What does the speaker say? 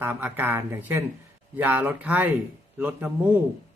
ตามอาการอย่างเช่น ยาลดไข้ ลดน้ำมูก